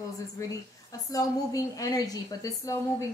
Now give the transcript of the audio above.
Is really a slow moving energy, but this slow moving